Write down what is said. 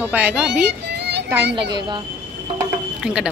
हो पाएगा, अभी टाइम लगेगा। इनका।